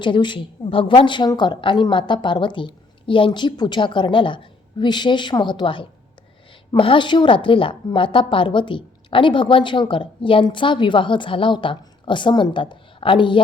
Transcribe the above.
दिवशी भगवान शंकर आणि माता पार्वती यांची पूजा करण्याला विशेष महत्त्व आहे. महाशिवरात्रीला माता पार्वती आणि भगवान शंकर यांचा विवाह झाला होता असं म्हणतात आणि या.